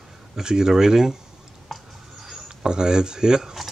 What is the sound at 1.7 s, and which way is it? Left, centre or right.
Writing, centre.